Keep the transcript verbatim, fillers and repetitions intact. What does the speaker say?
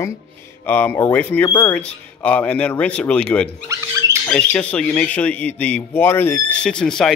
Um, or away from your birds, um, and then rinse it really good. It's just so you make sure that you, the water that sits inside.